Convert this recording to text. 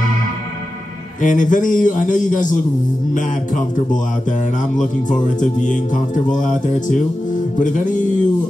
And if any of you, I know you guys look mad comfortable out there, and I'm looking forward to being comfortable out there too. But if any of you